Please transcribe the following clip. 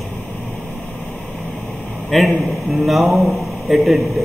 And now at a